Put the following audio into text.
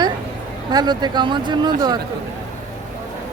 ভালো থেকো, আমার জন্য দোয়া করো।